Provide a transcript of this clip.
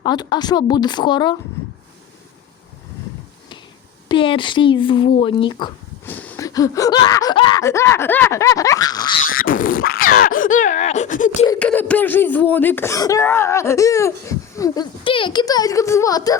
А що буде скоро? Перший дзвоник. Тільки не перший дзвоник. Ти, китайська звати.